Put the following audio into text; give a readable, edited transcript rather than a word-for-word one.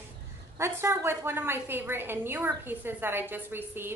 Let's start with one of my favorite and newer pieces that I just received.